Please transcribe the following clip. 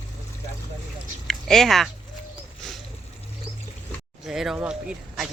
એ હા, જય રામાપીર. આજે.